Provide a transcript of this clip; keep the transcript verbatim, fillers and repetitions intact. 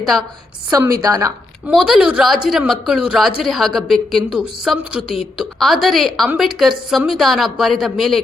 ಸಂವಿಧಾನ. ಮೊದಲು ರಾಜರ ಮಕ್ಕಳು ರಾಜರೇ ಆಗಬೇಕೆಂದು ಸಂಸ್ಕೃತಿ ಇತ್ತು. ಆದರೆ ಅಂಬೇಡ್ಕರ್ ಸಂವಿಧಾನ ಬರೆದ ಮೇಲೆ.